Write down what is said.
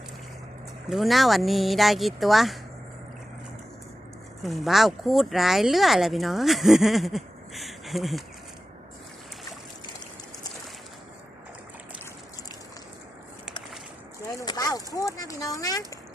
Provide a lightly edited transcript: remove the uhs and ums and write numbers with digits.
ดูนะวันนี้ได้กี่ตัว ลุงบ่าวขูดหลายเลือเลยพี่น้อง ช่วยลุงบ่าวขูดนะพี่น้องนะ